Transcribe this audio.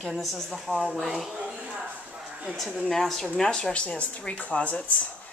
Again, this is the hallway into the master. The master actually has three closets.